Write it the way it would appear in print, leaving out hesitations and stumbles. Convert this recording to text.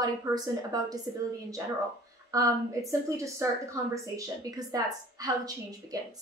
Person about disability in general. It's simply to start the conversation because that's how the change begins.